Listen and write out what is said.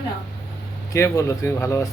না। কে বললো তুমি ভালোবাসতে?